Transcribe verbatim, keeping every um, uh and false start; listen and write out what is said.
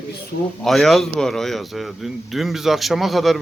Bir soğuk. Ayaz var ayaz. Ayaz. Dün, dün biz akşama kadar.